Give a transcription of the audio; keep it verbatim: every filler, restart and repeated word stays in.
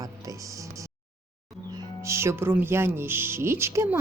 Щоб рум'яні щічки.